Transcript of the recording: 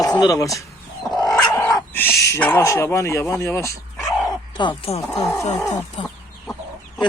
Altında da var. Şş, yavaş yabani yabani yavaş. Tamam tamam tamam tamam tamam tamam.